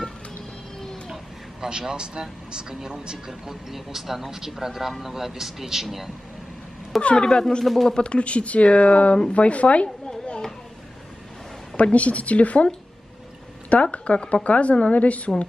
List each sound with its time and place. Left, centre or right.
1.0 s a sound: centre
1.7 s speech: centre
7.0 s speech: left
7.6 s speech: centre
7.9 s speech: left
11.7 s speech: left
13.9 s speech: left